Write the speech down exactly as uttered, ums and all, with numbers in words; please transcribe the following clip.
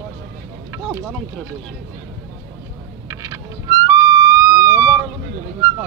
Da, dar nu-mi trebuie. Mă omoară luminile din spate.